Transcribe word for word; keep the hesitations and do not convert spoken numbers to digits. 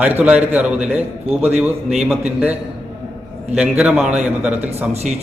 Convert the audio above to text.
ആയിരത്തി തൊള്ളായിരത്തി അറുപതിലെ ഭൂപതിവ് നിയമത്തിന്റെ ലംഘനമാണ് എന്ന തരത്തിൽ സംശയിച്ചു.